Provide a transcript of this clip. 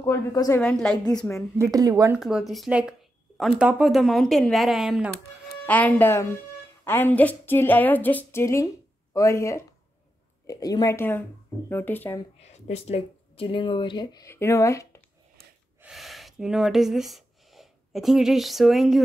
Cold because I went like this, man. Literally one cloth. It's like on top of the mountain where I am now. And I am just chill. I was just chilling over here. You might have noticed I'm just like chilling over here. You know what? You know what is this? I think it is showing you.